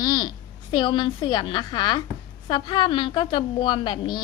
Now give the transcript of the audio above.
เซลล์มันเสื่อมนะคะ สภาพมันก็จะบวมแบบนี้